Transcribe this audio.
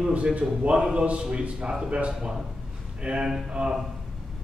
Moves into one of those suites, not the best one, and